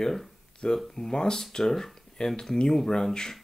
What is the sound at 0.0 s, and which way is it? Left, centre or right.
Speech, centre.